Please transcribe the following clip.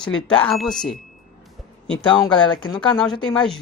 Facilitar você. Então, galera, aqui no canal já tem mais